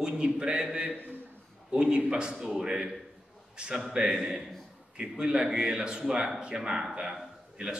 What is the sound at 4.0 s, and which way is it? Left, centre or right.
A man's voice, right.